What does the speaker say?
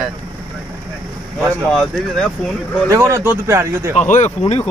ایہہ مال دے وی ہوندے آ، فون وی کھول۔ دیکھو نا، ددھ پیا رہی اوہ، دیکھو۔ آہو، ایہہ فون وی۔